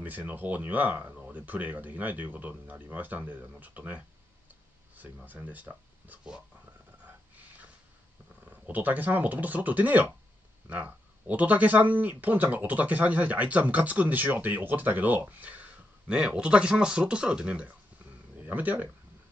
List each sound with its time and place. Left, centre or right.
0.0 s speech: right
5.3 s speech: right
7.1 s snort: centre
8.5 s speech: centre